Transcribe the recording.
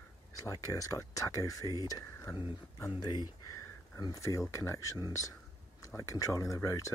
It's like it's got a tacho feed and the field connections, like controlling the rotor.